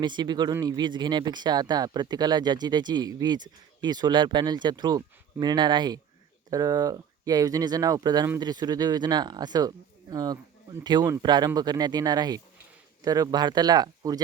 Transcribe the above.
MSEBकडून वीज घेण्यापेक्षा आता प्रत्येकाला ज्याची त्याची वीज ही सोलार पॅनलच्या थ्रू मिळणार आहे. तर या योजनेचं नाव प्रधानमंत्री सूर्योदय योजना असं ठेवून प्रारंभ करण्यात येणार आहे. तर भारताला ऊर्जा.